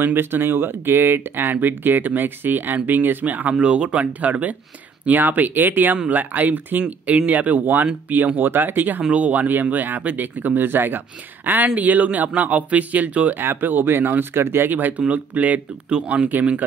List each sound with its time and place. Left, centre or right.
0.0 s speech: right
3.5 s speech: right
9.1 s speech: right
11.4 s speech: right
13.4 s speech: right
14.3 s speech: right
14.7 s speech: right
15.9 s speech: right